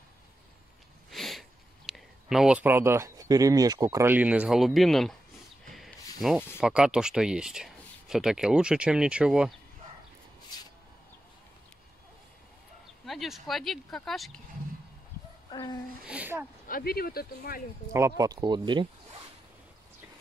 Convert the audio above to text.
Навоз, правда, вперемешку кролины с голубиным. Но пока то, что есть. Все-таки лучше, чем ничего. Надюш, клади какашки. А бери вот эту маленькую лопатку. Вот бери.